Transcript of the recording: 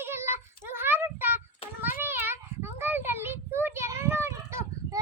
ಎಲ್ಲ ಹಾರುತ್ತಾ ಒಂದು ಮನೆಯ ಅಂಗಳದಲ್ಲಿ ಸೂರ್ಯನ ನೋಡಿತು.